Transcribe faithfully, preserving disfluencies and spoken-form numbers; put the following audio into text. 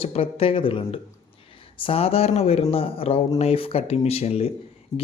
പ്രത്യേകതകളുണ്ട്. സാധാരണ വരുന്ന round knife cutting മെഷീനിൽ.